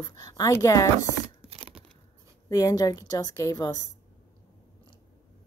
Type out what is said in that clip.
I guess the angel just gave us.